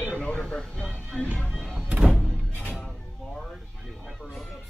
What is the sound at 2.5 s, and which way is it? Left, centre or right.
Music, left.